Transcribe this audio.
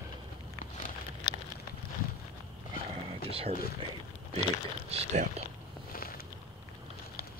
I just heard a big step.